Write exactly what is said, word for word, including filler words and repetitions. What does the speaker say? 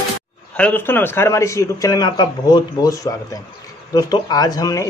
Hello दोस्तों, नमस्कार। हमारे इस यूट्यूब चैनल में आपका बहुत बहुत स्वागत है। दोस्तों आज हमने।